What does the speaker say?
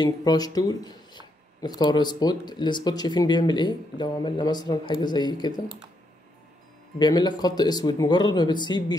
Brush tool، نختار spot. ال spot شايفين بيعمل إيه؟ لو عملنا مثلا حاجة زي كده بيعمل لك خط أسود، مجرد ما بتسيب.